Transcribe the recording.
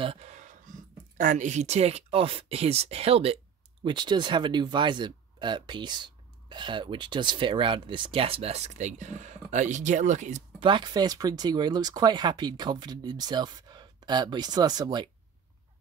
And if you take off his helmet, which does have a new visor piece, which does fit around this gas mask thing, you can get a look at his back face printing where he looks quite happy and confident in himself, but he still has some like